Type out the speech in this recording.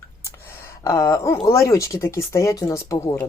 Ну, ларьочки такі стоять у нас по городу.